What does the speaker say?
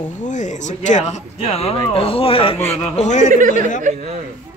โอ้ย17 แย่แล้ว โอ้ย การหมื่นนะ โอ้ย10,000ครับ